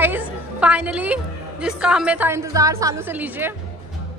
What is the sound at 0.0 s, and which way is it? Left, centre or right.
A woman's voice, centre.